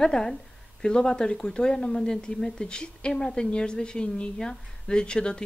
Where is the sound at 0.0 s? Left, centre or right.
Centre.